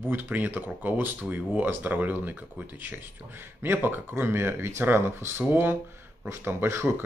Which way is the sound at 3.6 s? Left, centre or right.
Right.